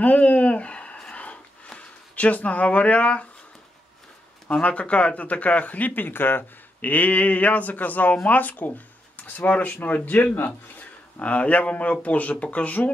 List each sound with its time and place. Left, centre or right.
0.0 s speech: left
1.1 s a sound: left
1.8 s speech: left
4.5 s speech: left
6.9 s speech: left
10.3 s speech: left
11.1 s speech: left